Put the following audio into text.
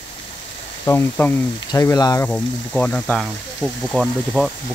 ต้องใช้เวลาครับผมอุปกรณ์ต่างๆพวกอุปกรณ์โดยเฉพาะอุป